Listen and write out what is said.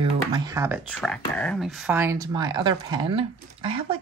My habit tracker. Let me find my other pen. I have like